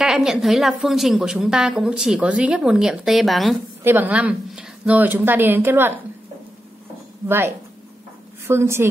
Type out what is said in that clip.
Các em nhận thấy là phương trình của chúng ta cũng chỉ có duy nhất một nghiệm t bằng 5. Rồi chúng ta đi đến kết luận. Vậy phương trình.